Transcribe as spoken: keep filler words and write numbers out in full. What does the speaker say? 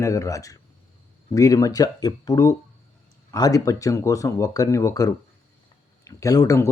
రాజులు. వీరి మధ్య ఎప్పుడూ ఆధిపత్యం కోసం ఒకరిని ఒకరు గెలవటం.